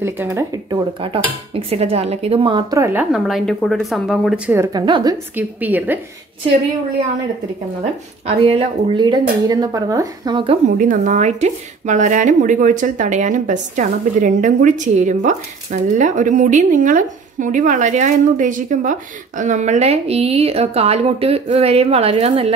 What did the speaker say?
ഇതിലേക്ക് അങ്ങോട്ട് ഇട്ട് കൊടുക്കാം കേട്ടോ, മിക്സിയുടെ ജാറിലേക്ക്. ഇത് മാത്രമല്ല, നമ്മൾ അതിന്റെ കൂടെ ഒരു സംഭവം കൂടി ചേർക്കണ്ട, അത് സ്കിപ്പ് ചെയ്യരുത്. ചെറിയ ഉള്ളിയാണ് എടുത്തിരിക്കുന്നത്. അറിയാലോ, ഉള്ളിയുടെ നീരെന്ന് പറയുന്നത് നമുക്ക് മുടി നന്നായിട്ട് വളരാനും മുടി കൊഴിച്ചൽ തടയാനും ബെസ്റ്റാണ്. അപ്പോൾ ഇത് രണ്ടും കൂടി ചേരുമ്പോൾ നല്ല ഒരു മുടി, നിങ്ങൾ മുടി വളരുക എന്ന് ഉദ്ദേശിക്കുമ്പോൾ നമ്മളുടെ ഈ കാൽമുട്ട് വരെയും വളരുക എന്നല്ല.